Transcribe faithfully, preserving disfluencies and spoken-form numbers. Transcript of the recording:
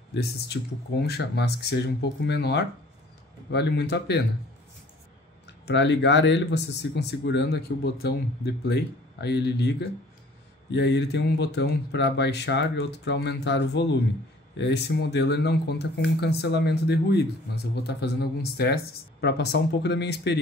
Desses tipo concha, mas que seja um pouco menor, vale muito a pena. Para ligar ele, vocês ficam segurando aqui o botão de play, aí ele liga, e aí ele tem um botão para baixar e outro para aumentar o volume. Esse modelo ele não conta com um cancelamento de ruído, mas eu vou estar fazendo alguns testes para passar um pouco da minha experiência.